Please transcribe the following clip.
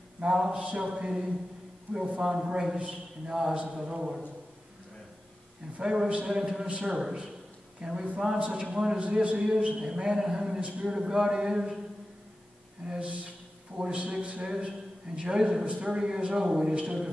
Malice, self-pity, we'll find grace in the eyes of the Lord. Amen. And Pharaoh said unto his servants, Can we find such a one as this is, a man in whom the Spirit of God is? And as 46 says, and Joseph was 30 years old when he stood